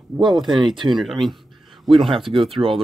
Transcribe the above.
Well within any tuners. I mean, we don't have to go through all the